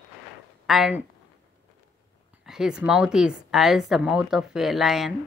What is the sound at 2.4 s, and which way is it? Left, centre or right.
A woman's voice, centre.